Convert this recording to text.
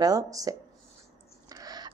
Grado C.